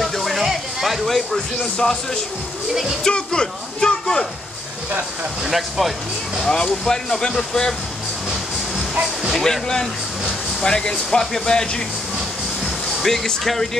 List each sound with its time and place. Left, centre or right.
0.0 s music: centre
1.6 s speech: centre
2.7 s speech: centre
3.1 s a man's voice: left
5.4 s speech: centre
6.8 s speech: centre
9.3 s speech: centre
13.0 s speech: centre